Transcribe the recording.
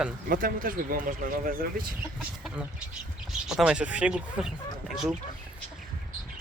Bo temu też by było można nowe zrobić. No tam jeszcze w śniegu, jak był.